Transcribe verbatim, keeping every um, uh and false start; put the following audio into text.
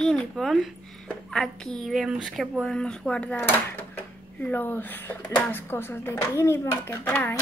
Pinypon. Aquí vemos que podemos guardar los, las cosas de Pinypon que trae.